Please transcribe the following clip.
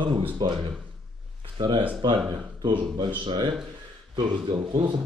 Вторую спальню. Вторая спальня тоже большая, тоже сделана конусом.